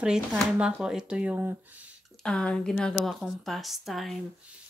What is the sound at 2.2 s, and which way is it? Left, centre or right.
Speech, centre.